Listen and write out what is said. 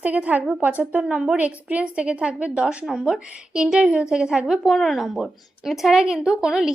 থেকে থাকবে 75 নম্বর, এক্সপিরিয়েন্স থেকে থাকবে 10 নম্বর, ইন্টারভিউ থেকে থাকবে 15 নম্বর। এছাড়া কিন্তু কোনো